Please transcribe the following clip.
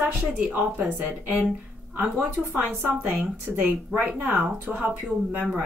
Actually the opposite, and I'm going to find something today right now to help you memorize.